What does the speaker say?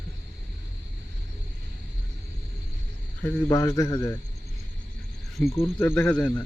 খালি বাঁশ দেখা যায়, গরু তো আর দেখা যায় না।